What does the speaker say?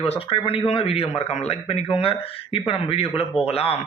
Subscribe பண்ணிக்கோங்க, video மறக்காமல் like பண்ணிக்கோங்க. இப்போ நம்ம வீடியோக்குள்ளே போகலாம்.